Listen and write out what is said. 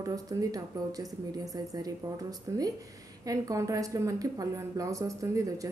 వస్తుంది. టాప్లో వచ్చేసి medium size zari border వస్తుంది. అండ్ కాంట్రాస్ట్లో మనకి పళ్ళు అండ్ బ్లౌజ్ వస్తుంది. ఇది వచ్చేసి.